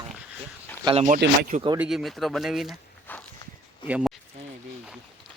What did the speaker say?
કાલે મોટી માખીઓ કવડી ગઈ મિત્રો બનાવીને એ.